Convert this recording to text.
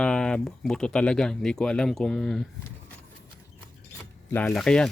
Buto talaga. Hindi ko alam kung lalaki yan.